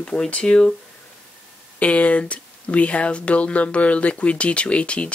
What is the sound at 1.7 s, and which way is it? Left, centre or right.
Speech, left.